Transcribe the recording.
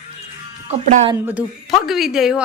કપડાં ને બધું ફગવી દે હો.